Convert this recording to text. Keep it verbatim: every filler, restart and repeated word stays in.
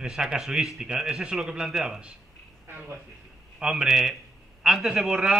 Esa casuística. ¿Es eso lo que planteabas? Algo así, sí. Hombre, antes de borrar.